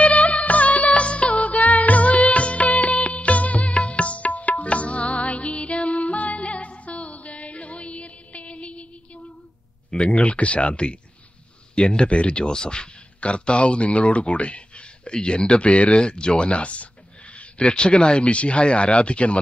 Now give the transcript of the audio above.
മനസ്സുകൾ ഉയിർത്തെണീക്കും. ആയിരം മനസ്സുകൾ ഉയിർത്തെണീക്കും. നിങ്ങൾക്ക് ശാന്തി. എന്റെ പേര് ജോസഫ്. കർത്താവ് നിങ്ങളോട് കൂടെ. എന്റെ പേര് ജോനാസ്. രക്ഷകനായ മിശിഹായെ ആരാധിക്കാൻ.